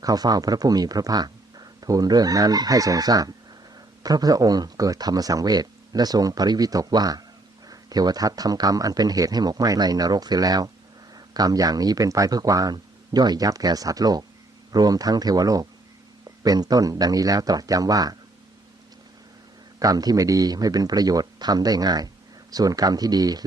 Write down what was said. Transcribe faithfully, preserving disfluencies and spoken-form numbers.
เข้าเฝ้าพระผู้มีพระภาค ทูลเรื่องนั้นให้ทรงทราบ พระพุทธองค์เกิดธรรมสังเวชและทรงปริวิตกว่า เทวทัตทำกรรมอันเป็นเหตุให้หมกไหม้ในนรกเสียแล้ว กรรมอย่างนี้เป็นไปเพื่อความย่อยยับแก่สัตว์โลก รวมทั้งเทวโลก เป็นต้นดังนี้แล้วตรัสย้ำว่า กรรมที่ไม่ดีไม่เป็นประโยชน์ทำได้ง่ายส่วนกรรมที่ดี